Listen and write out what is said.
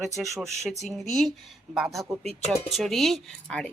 রয়েছে সর্ষে চিংড়ি, বাঁধাকপির চচ্চড়ি, আর।